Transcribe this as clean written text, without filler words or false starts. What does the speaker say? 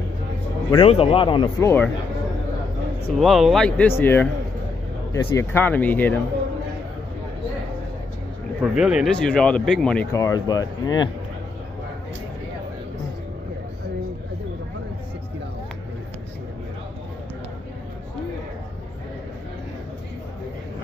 Well, there was a lot on the floor. It's a little light this year. Guess the economy hit him. The Pavilion, this is usually all the big money cars, but yeah. I mean, I think it was $160.